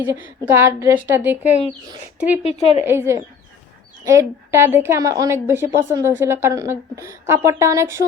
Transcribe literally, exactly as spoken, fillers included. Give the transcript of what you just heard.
যে গার ড্রেসটা দেখে, এই থ্রি পিসের এই যে এটা দেখে আমার অনেক বেশি পছন্দ হয়েছিল, কারণ কাপড়টা অনেক।